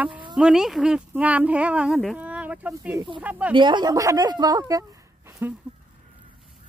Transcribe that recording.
มื้อนี้คืองามแท้ว่างั้นเด้อ มาชมตีนภูทับเบิก เดี๋ยวอย่ามาเด้อเบา